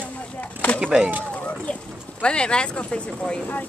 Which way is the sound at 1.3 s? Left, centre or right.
Left.